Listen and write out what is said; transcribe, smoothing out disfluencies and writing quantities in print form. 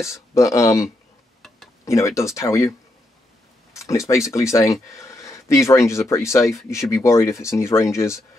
But, you know, it does tell you. And it's basically saying these ranges are pretty safe. You should be worried if it's in these ranges.